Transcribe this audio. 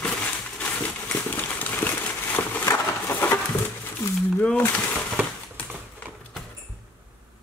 There we go.